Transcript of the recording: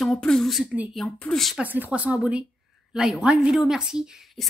En plus vous soutenez, et en plus je passe les 300 abonnés, là il y aura une vidéo merci, et ça.